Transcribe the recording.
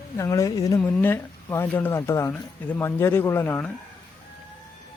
ഞങ്ങൾ ഇതിന് മുന്നേ വാങ്ങിച്ചുകൊണ്ട് നട്ടതാണ്. ഇത് മഞ്ചേരി കുള്ളനാണ്.